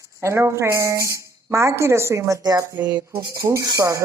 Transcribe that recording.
Hello friend, माँ की रसोईमध्ये आपले खूप खूप स्वागत.